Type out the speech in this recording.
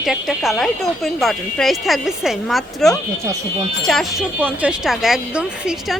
এটা একটা কালার, এটা open button, price থাকবে সেম মাত্র 450। 450 টাকা, একদম ফিক্সড।